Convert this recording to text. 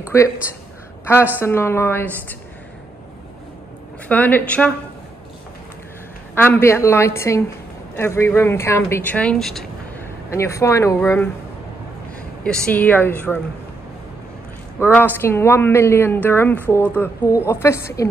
Equipped, personalised furniture, ambient lighting, every room can be changed, and your final room, your CEO's room. We're asking 1 million dirham for the full office in